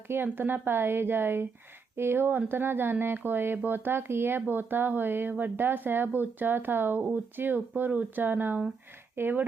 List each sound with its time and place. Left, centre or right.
0.3 s a woman's voice: right